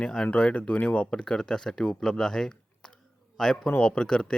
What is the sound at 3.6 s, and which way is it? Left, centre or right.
Speech, centre.